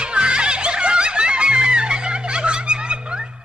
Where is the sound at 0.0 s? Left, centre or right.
Right.